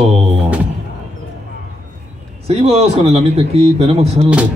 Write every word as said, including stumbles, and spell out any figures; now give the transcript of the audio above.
Seguimos con el ambiente aquí, tenemos algo de